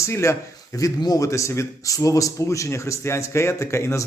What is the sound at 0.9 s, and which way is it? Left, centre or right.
Speech, left.